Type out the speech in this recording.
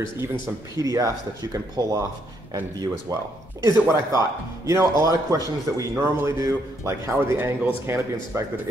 There's even some PDFs that you can pull off and view as well. Is it what I thought? You know, a lot of questions that we normally do, like how are the angles, can it be inspected?